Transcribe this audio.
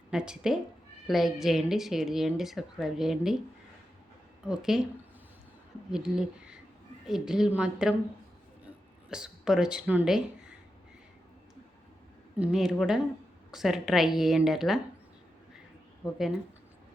నచ్చితే లైక్ చేయండి, షేర్ చేయండి, సబ్స్క్రైబ్ చేయండి. ఓకే, ఇడ్లీలు మాత్రం సూపర్ వచ్చినుండే. మీరు కూడా ఒకసారి ట్రై చేయండి అట్లా. ఓకేనా?